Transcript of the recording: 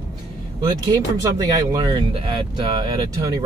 Well, it came from something I learned at a Tony